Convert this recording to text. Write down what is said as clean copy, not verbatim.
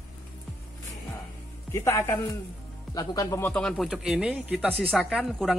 Nah, kita akan lakukan pemotongan pucuk ini, kita sisakan kurang